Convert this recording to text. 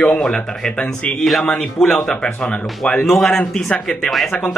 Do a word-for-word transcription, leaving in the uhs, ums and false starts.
O la tarjeta en sí y la manipula otra persona, lo cual no garantiza que te vayas a